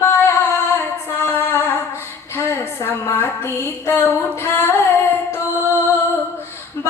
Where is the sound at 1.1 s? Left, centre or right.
Left.